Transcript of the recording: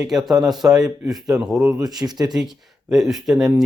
Yatağına sahip, üstten horozlu çift tetik ve üstten emniyet.